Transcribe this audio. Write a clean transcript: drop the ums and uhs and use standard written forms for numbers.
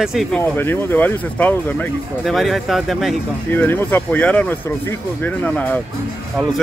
Específico. No, venimos de varios estados de México. De varios estados de México. Y venimos a apoyar a nuestros hijos, vienen a los